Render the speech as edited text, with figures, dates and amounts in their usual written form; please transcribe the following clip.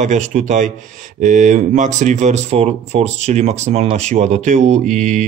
Tutaj max reverse force, czyli maksymalna siła do tyłu i